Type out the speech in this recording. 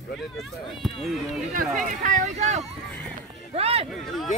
Run in there fast. There you go. Good job. Take it, Kylie, go. Run.